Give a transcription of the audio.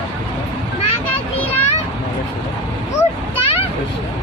Magadheera Buddha.